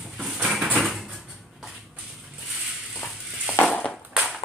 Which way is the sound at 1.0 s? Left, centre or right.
Centre.